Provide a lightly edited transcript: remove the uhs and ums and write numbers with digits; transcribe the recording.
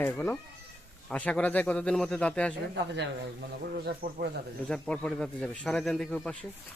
এখনো আশা করা যায় কতদিনের মধ্যে দাঁতে আসবে? দাঁতে যাবে ভাই, মনে করো রোজার পর পরে দাঁতে যাবে। রোজার পর পরে দাঁতে যাবে। সরাই দেন দেখি পাশে।